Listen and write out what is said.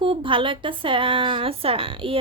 খুব ভালো একটা ইয়ে।